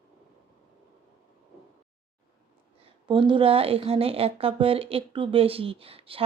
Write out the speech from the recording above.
বন্ধুরা, এখানে 1 কাপের একটু বেশি।